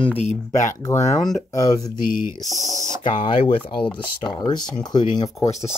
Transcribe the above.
The background of the sky with all of the stars, including, of course, the